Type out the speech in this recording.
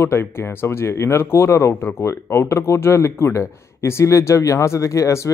Type के हैं, समझिए, इनर कोर और outer core. Outer core जो है लिक्विड है, इसीलिए जब यहाँ से देखिए एस।